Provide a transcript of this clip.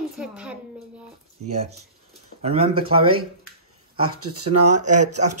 To 10 minutes. Yes. And remember, Chloe, after tonight, after.